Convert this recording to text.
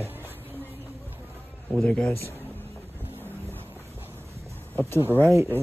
Over there, guys. Up to the right.